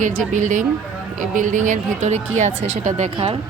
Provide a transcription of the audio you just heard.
যে বিল্ডিং, এই বিল্ডিংয়ের ভিতরে কি আছে সেটা দেখার।